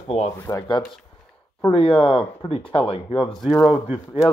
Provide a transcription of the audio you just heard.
Velocitek. That's pretty telling. You have zero. He has